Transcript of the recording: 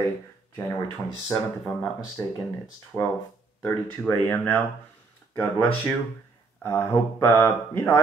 January 27th, if I'm not mistaken. It's 12:32 a.m. now. God bless you. I hope, you know,